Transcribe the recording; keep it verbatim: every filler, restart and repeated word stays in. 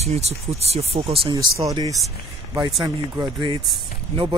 Continue to put your focus on your studies. By the time you graduate, nobody.